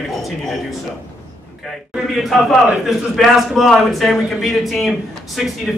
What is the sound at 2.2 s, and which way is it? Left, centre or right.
A man's voice, centre.